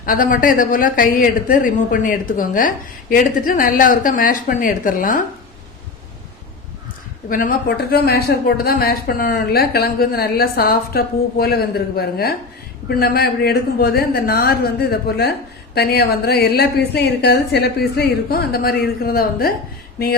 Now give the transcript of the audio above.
அதை மட்டும் இதை போல் கையை எடுத்து ரிமூவ் பண்ணி எடுத்துக்கோங்க. எடுத்துட்டு நல்லா ஒருக்கா மேஷ் பண்ணி எடுத்துடலாம். இப்போ நம்ம பொட்டேட்டோ மேஷர் போட்டு தான் மேஷ் பண்ணணும் இல்லை, கிழங்கு வந்து நல்லா சாஃப்டாக பூ போல் வந்துருக்கு பாருங்க. இப்போ நம்ம இப்படி எடுக்கும்போது அந்த நார் வந்து இதை போல் தனியாக வந்துடும். எல்லா பீஸ்லையும் இருக்காது, சில பீஸ்லையும் இருக்கும். அந்த மாதிரி இருக்கிறத வந்து நீங்கள்